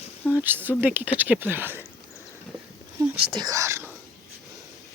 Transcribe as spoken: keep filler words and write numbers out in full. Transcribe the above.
Бачите, тут дикі качки пливали. Бачите, гарно.